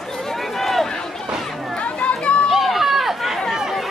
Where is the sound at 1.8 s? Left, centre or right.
Left.